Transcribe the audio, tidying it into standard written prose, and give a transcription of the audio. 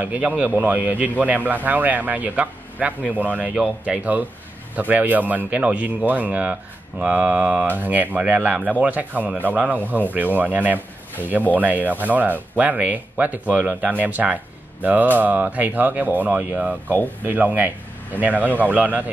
Cái giống như bộ nồi zin của anh em là tháo ra mang về cất, ráp nguyên bộ nồi này vô chạy thử. Thực ra bây giờ mình cái nồi zin của thằng nghẹt mà ra làm lá bố lá sắt không là đâu đó nó cũng hơn 1 triệu rồi nha anh em. Thì cái bộ này là phải nói là quá rẻ, quá tuyệt vời rồi cho anh em xài để thay thế cái bộ nồi cũ đi lâu ngày. Thì anh em nào có nhu cầu lên đó thì.